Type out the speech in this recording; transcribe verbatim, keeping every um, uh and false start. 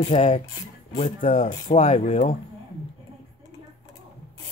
Contact with the flywheel.